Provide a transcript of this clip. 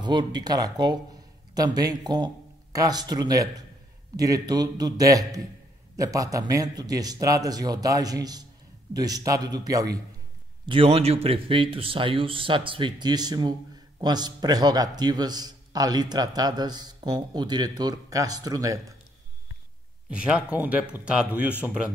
De Caracol, também com Castro Neto, diretor do DERP, Departamento de Estradas e Rodagens do Estado do Piauí, de onde o prefeito saiu satisfeitíssimo com as prerrogativas ali tratadas com o diretor Castro Neto. Já com o deputado Wilson Brandão,